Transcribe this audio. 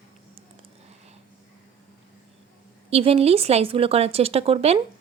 Evenly স্লাইসগুলো করার চেষ্টা করবেন।